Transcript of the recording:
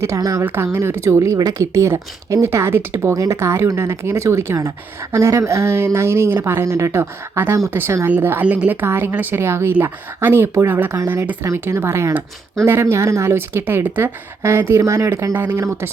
ാണ് അവൾക്ക് അങ്ങനെ ഒരു ജോലി ഇവിടെ കിട്ടിയത്, എന്നിട്ട് അതിട്ടിട്ട് പോകേണ്ട കാര്യമുണ്ടോ എന്നൊക്കെ ഇങ്ങനെ ചോദിക്കുവാണ്. അന്നേരം നയന ഇങ്ങനെ പറയുന്നുണ്ട് കേട്ടോ, അതാ മുത്തശ്ശ നല്ലത്, അല്ലെങ്കിൽ കാര്യങ്ങൾ ശരിയാകില്ല, അനി എപ്പോഴും അവളെ കാണാനായിട്ട് ശ്രമിക്കുമെന്ന് പറയാണ്. അന്നേരം ഞാനൊന്ന് ആലോചിക്കട്ടെ, എടുത്ത് തീരുമാനം എടുക്കണ്ട എന്നിങ്ങനെ മുത്തശ്ശൻ.